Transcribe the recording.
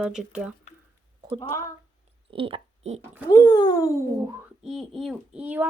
보여줄게요. 곧 이, 오! 이왕.